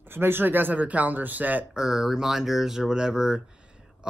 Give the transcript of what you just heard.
So make sure you guys have your calendar set or reminders or whatever.